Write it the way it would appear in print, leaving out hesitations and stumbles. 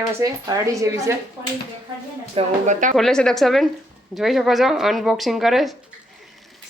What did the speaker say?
છે, હાડી જેવી છે. તો હું બતાવ, ખોલે છે દક્ષાબેન, જોઈ શકો છો, અનબોક્સિંગ કરે છે.